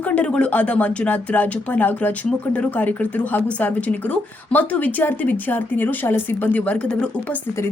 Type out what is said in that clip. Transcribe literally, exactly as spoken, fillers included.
ಮುಖಂಡರುಗಳು ಆದ ಮಂಜುನಾಥ್, ರಾಜಪ್ಪ, ನಾಗರಾಜ್, ಮುಖಂಡರು, ಕಾರ್ಯಕರ್ತರು ಹಾಗೂ ಸಾರ್ವಜನಿಕರು ಮತ್ತು ವಿದ್ಯಾರ್ಥಿ ವಿದ್ಯಾರ್ಥಿನಿಯರು, ಶಾಲಾ ಸಿಬ್ಬಂದಿ ವರ್ಗದವರು ಉಪಸ್ಥಿತರಿದ್ದರು.